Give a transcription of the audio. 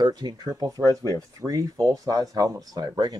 13 triple threads. We have 3 full-size helmets tonight, breaking